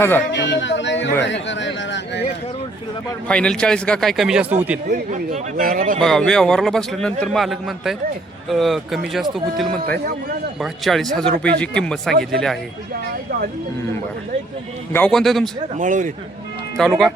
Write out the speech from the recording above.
हजार. बर, फायनल 40 का काय कमी जास्त होतील? बघा, व्यवहारला बसल्यानंतर मालक म्हणतायत कमी जास्त होतील म्हणतायत. बघा, 40,000 रुपयाची किंमत सांगितलेली आहे. बरं, गाव कोणतं आहे तुमचं? मळवली. तालुका?